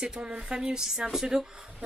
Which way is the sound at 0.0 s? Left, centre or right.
Right.